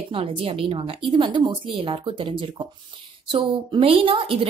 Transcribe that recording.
Technology அப்படின்னுவாங்க. இது வந்து மோஸ்ட்லி எல்லாருக்கும் தெரிஞ்சிருக்கும். ஸோ மெயினாக இது.